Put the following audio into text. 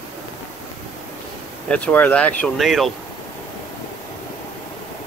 That's where the actual needle.